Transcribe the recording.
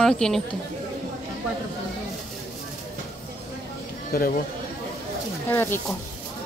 Los tiene usted? 4 por 2. Pero vos. Se ve rico.